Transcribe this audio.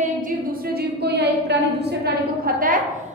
एक जीव दूसरे जीव को या एक प्राणी दूसरे प्राणी को खाता है।